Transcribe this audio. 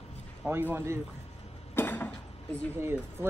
All you want to do is you can either flip.